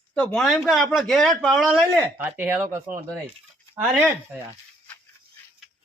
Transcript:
તો ભોણા એમ કર, આપણા ઘેર હેડ, પાવડા લઈ લે. હા તે હેલો, કશો વાંધો નહીં. હા, હેડ. હા.